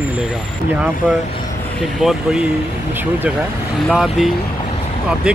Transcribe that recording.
मिलेगा। यहाँ पर एक बहुत बड़ी मशहूर जगह है लादी, आप देख।